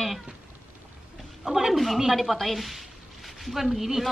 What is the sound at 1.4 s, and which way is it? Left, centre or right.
Speech, centre.